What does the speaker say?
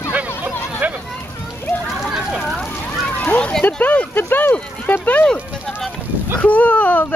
The boat, the boat, the boat. Cool.